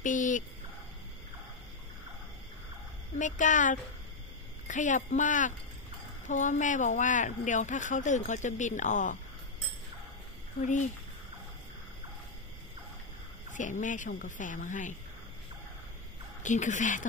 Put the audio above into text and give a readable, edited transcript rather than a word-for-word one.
ปีก ไม่กล้าขยับมาก เพราะว่าแม่บอกว่าเดี๋ยวถ้าเขาตื่นเขาจะบินออก ดูดิ เสียงแม่ชงกาแฟมาให้ กินกาแฟต